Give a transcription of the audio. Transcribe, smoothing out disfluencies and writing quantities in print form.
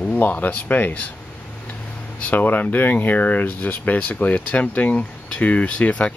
Lot of space. So what I'm doing here is just basically attempting to see if I